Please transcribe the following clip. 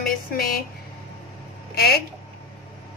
इसमें एग।